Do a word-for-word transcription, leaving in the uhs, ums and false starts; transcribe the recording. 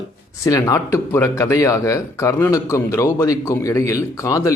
சில நாட்டுப்புறக் கதையாக கர்ணனுக்கும் திரௌபதிக்கும் இடையில் காதல்.